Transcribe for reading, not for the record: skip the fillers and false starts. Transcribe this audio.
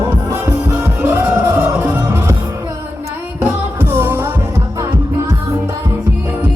เกิดในครอบครัวระดับปานกลางแต่ชีวิ